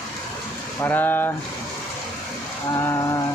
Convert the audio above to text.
Para.